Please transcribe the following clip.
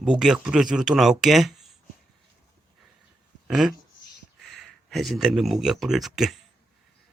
모기약 뿌려주러 또 나올게. 응? 해진 다음에 모기약 뿌려줄게.